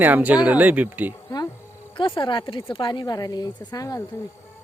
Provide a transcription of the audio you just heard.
आमच्याकडे लय बिबटी. हा, कसं रात्रीचं पाणी भरायला यायचं सांगा ना तुम्ही.